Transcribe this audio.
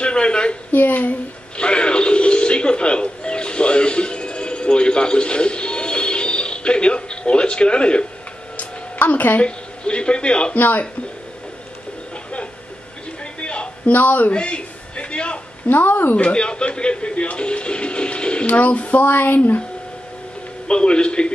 Turn round now. Yay. Bam! Secret panel. That I opened while your back was turned. Pick me up, or let's get out of here. I'm okay. Would you pick me up? No. Would you pick me up? No. Hey, pick me up. No. Pick me up. Don't forget to pick me up. Oh, fine. Might want to just pick me